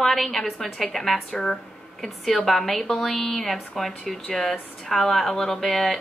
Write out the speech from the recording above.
Highlighting, I'm just going to take that Master Conceal by Maybelline. I'm just going to just highlight a little bit.